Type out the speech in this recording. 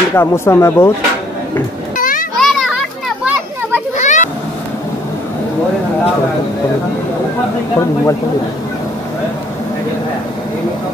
का मौसम है बहुत। मोबाइल।